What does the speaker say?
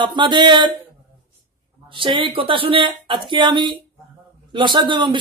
আপনাদের সেই কথা শুনে আজকে আমি লসাগু এবং।